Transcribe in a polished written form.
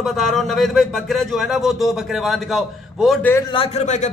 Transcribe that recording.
बता रहा हूँ नवेद भाई, बकरे जो है ना वो दो बकरे वहां दिखाओ, वो 1.5 लाख रुपए के।